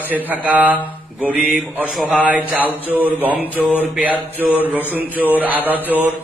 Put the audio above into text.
থাকা গরিব অসহায় চাল চোর, গম চোর, পেঁয়াজ চোর, রসুন চোর, আদা চোর।